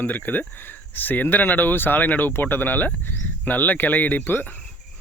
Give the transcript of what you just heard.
வந்திருக்குது. எந்திர நடவு சாலை நடவு போட்டதுனால நல்ல கிளை இடிப்பு.